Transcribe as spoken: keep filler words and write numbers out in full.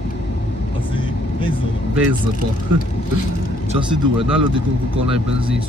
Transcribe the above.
Asi vezë. Vezë, po. Qa si duhet, nalo dikun ku ka naj benzin.